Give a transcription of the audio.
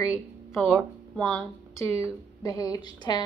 3, 4, 1, 2, page 10.